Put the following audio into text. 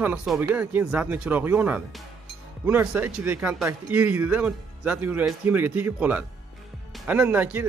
Hisobiga keyin задний chirog'i yonadi. Bu narsa ichidagi kontaktni eriydida, задний ko'rganingiz temirga tegib qoladi. Anandan keyin.